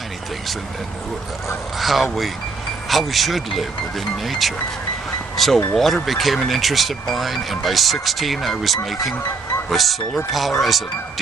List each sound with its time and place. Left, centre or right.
1.8 s speech: centre